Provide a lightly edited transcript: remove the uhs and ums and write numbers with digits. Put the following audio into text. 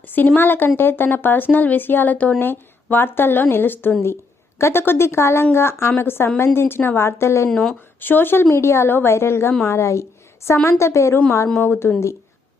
సినిమాల కంటే తన పర్సనల్ విషయాలతోనే వార్తల్లో నిలుస్తుంది. గత కొద్ది కాలంగా ఆమెకు సంబంధించిన వార్తలెన్నో సోషల్ మీడియాలో వైరల్గా మారాయి. సమంత పేరు మార్మోగుతుంది.